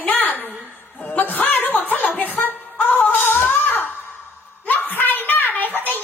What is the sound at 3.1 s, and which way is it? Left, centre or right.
Wail, left.